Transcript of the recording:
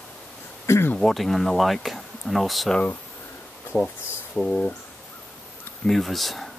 Wadding and the like, and also cloths for movers.